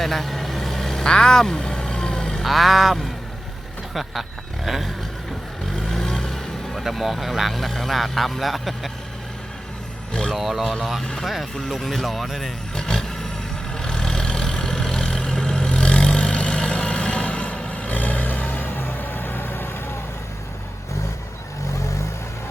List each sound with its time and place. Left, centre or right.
0.0 s vehicle: centre
2.4 s speech: centre
5.7 s vehicle: centre
6.7 s speech: centre
10.1 s speech: centre
10.3 s speech: centre
12.8 s vehicle: centre; by 19.7 s left